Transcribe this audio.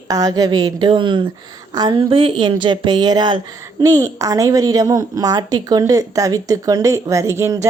ஆக வேண்டும். அன்பு என்ற பெயரால் நீ அனைவரிடமும் மாட்டிக்கொண்டு தவித்து கொண்டு வருகின்றாய்.